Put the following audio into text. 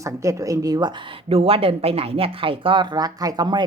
สังเกตตัวเองดีว่า ดูว่าเดินไปไหนเนี่ยใครก็รักใครก็เมต